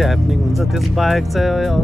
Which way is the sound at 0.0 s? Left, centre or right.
Centre.